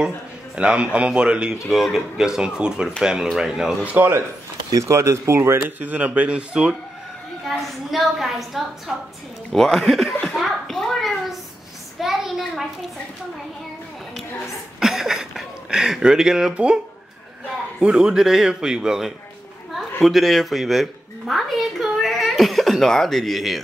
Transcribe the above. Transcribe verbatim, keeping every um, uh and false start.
And I'm, I'm about to leave to go get, get some food for the family right now. So Scarlett, she's got this pool ready. She's in a bathing suit. Guys, no guys, don't talk to me. Why? That water was spreading in my face. I put my hand in it and it was spreading. You ready to get in the pool? Yes. Who, who did they hair for you, Belly? Huh? Who did they hair for you, babe? Mommy, of course. No, I did your hair.